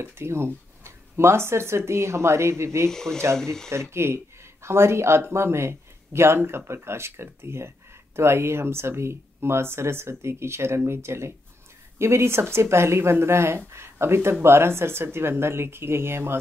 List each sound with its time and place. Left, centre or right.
0.0 s speech: right
2.9 s speech: centre
3.9 s speech: right